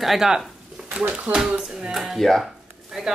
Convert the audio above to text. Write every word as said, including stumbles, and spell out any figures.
I got work clothes and then Yeah. I got.